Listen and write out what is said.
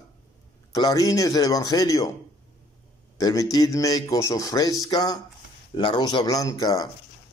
Clarines del Evangelio, permitidme que os ofrezca la rosa blanca.